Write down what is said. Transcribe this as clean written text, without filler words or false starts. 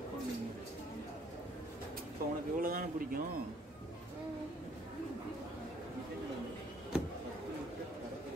இப்போ உனக்கு இவ்வளோ தானே பிடிக்கும்?